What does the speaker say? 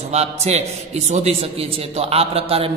જવાબ છે એ શોધી શકીએ છીએ. તો આ પ્રકારે.